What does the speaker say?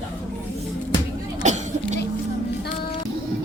네, 감사합니다.